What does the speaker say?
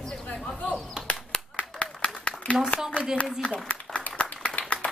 L'ensemble des résidents.